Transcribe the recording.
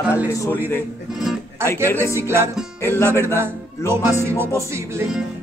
Darle solidez. Hay que reciclar, es la verdad, lo máximo posible.